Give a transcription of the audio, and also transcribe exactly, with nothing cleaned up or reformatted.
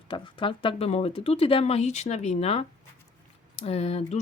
Так, так, так би мовити. Тут іде магічна війна. Дуже.